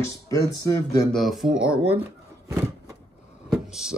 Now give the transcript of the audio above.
Expensive than the full art one. So.